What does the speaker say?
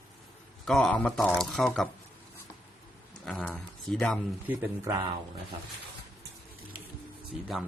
ก็เอามาต่อเข้ากับ สีดำที่เป็น ground นะครับ สีดำ